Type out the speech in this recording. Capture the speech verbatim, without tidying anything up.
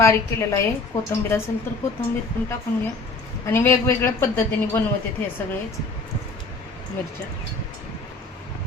बारीक केलेला आहे. कोथिंबीर असेल तर कोथिंबीर पण टाकून घ्या. आणि वेगवेगळ्या पद्धतीने बनवते हे सगळेच मिरच्या.